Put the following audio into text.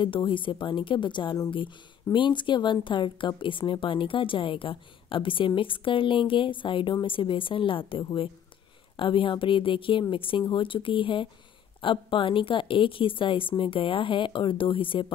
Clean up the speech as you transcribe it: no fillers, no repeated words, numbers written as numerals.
दो हिस्से पानी के बचा लूँगी, मीन्स के 1/3 कप इसमें पानी का जाएगा। अब इसे मिक्स कर लेंगे साइडों में से बेसन लाते हुए। अब यहाँ पर ये देखिए मिक्सिंग हो चुकी है। अब पानी का एक हिस्सा इसमें गया है और दो हिस्से।